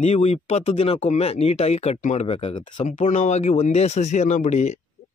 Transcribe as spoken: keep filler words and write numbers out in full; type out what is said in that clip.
ನೀವು ಇಪ್ಪತ್ತು ದಿನಕ್ಕೊಮ್ಮೆ ನೀಟಾಗಿ ಕಟ್ ಮಾಡಬೇಕಾಗುತ್ತೆ. ಸಂಪೂರ್ಣವಾಗಿ ಒಂದೇ ಸಸಿಯನ್ನು ಬಿಡಿ.